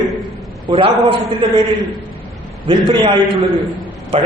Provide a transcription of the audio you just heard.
ഒരാഘോഷത്തിന്റെ പേരിൽ വിൽപ്പനയായിട്ടുള്ളത്.